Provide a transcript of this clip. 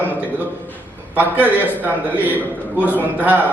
ತೆಗೆದು ಪಕ್ಕ ದೇವಸ್ಥಾನದಲ್ಲಿ ಕೂರಿಸುವಂತಹ.